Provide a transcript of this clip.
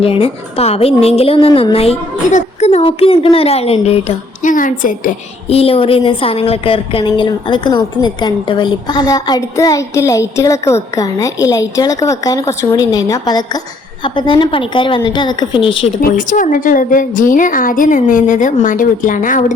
പാവ ഇന്നെങ്കിലും ഒന്ന് നന്നായി. ഇതൊക്കെ നോക്കി നിൽക്കുന്ന ഒരാളുണ്ട് കേട്ടോ, ഞാൻ കാണിച്ചു തരട്ടെ. ഈ ലോറിയിൽ നിന്ന് സാധനങ്ങളൊക്കെ ഇറക്കണമെങ്കിലും അതൊക്കെ നോക്കി നിൽക്കാൻ കേട്ടോ വലിപ്പ. അത് അടുത്തതായിട്ട് ലൈറ്റുകളൊക്കെ വെക്കുകയാണ്. ഈ ലൈറ്റുകളൊക്കെ വെക്കാൻ കുറച്ചും കൂടി ഉണ്ടായിരുന്നു. അപ്പോൾ അതൊക്കെ അപ്പം തന്നെ പണിക്കാർ വന്നിട്ട് അതൊക്കെ ഫിനിഷ് ചെയ്ത് പോയി. നെക്സ്റ്റ് വന്നിട്ടുള്ളത് ജീന ആദ്യം നിന്നിരുന്നത് ഉമ്മാന്റെ വീട്ടിലാണ്. അവിടെ.